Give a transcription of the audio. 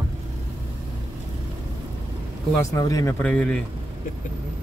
Классно время провели.